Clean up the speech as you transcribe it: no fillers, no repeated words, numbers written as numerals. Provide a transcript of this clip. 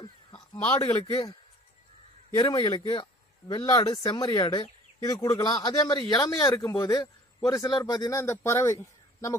மாடுகளுக்கு, எருமைகளுக்கு, வெள்ளாடு, செம்மறியாடு இது கொடுக்கலாம். அதே மாதிரி இளமையாக இருக்கும்போது ஒரு சிலர் பார்த்தீங்கன்னா இந்த பறவை நம்ம